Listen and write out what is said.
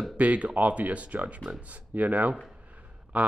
Big obvious judgments, you know?